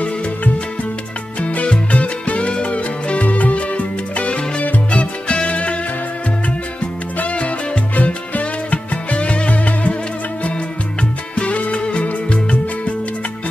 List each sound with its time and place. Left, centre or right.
1.4 s music: left
7.3 s music: left
11.3 s music: left